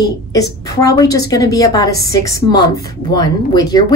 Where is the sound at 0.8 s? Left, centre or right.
Centre.